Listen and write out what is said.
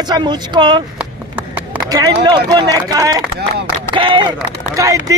मुझको कई लोगों ने कहा है, कई।